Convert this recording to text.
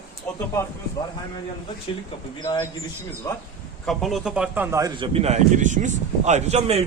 Otoparkımız var. Hemen yanında çelik kapı binaya girişimiz var. Kapalı otoparktan da ayrıca binaya girişimiz ayrıca mevcut.